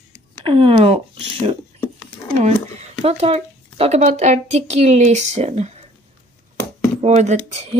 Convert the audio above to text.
Oh, shoot. Anyway, I'll talk about articulation for the